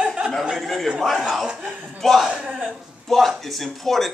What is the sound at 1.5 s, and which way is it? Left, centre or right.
Speech, centre.